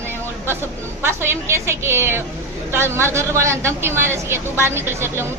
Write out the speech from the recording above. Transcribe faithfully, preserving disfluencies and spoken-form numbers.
અને ઓલો પાછો પાછો એમ કહે છે કે તાર- મારા ઘરવાળાને ધમકી મારે છે કે તું બહાર નીકળીશ એટલે હું.